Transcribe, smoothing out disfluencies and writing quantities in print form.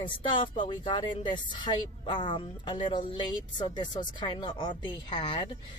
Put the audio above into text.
Stuff, but we got in this Hyppe a little late, so this was kind of all they had.